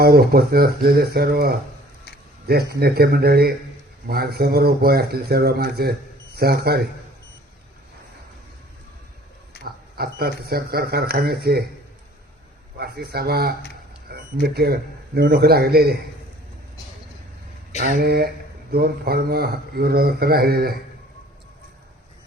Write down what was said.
उपस्थित असलेले सर्व ज्येष्ठ नेते मंडळी, माझ्यासमोर उभे असलेले सर्व माझे सहकारी, आत्ताच शंकर कारखान्याचे वार्षिक सभा निवडणूक लागलेली आणि दोन फॉर्म विरोधात राहिलेले.